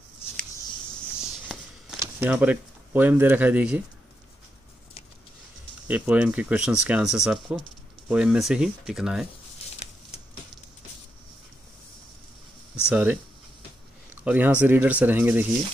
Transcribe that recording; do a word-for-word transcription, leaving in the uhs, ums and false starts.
यहाँ पर एक पोएम दे रखा है, देखिए ये पोएम के क्वेश्चंस के आंसर्स आपको पोएम में से ही लिखना है सारे। और यहाँ से रीडर से रहेंगे, देखिए।